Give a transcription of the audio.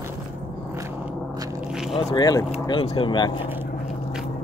Oh, it's Raylan. Raylan's coming back.